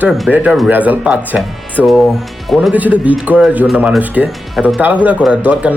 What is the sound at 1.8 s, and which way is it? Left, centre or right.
Speech, right.